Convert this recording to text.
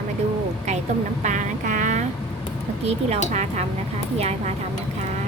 มาดูไก่ต้มน้ำปลานะคะ เมื่อกี้ที่เราพาทำนะคะที่ยายพาทำนะคะ